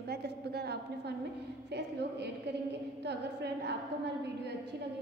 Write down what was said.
इस प्रकार आप अपने फ़ोन में face lock add करेंगे। तो अगर फ्रेंड आपको हमारी वीडियो अच्छी लगी।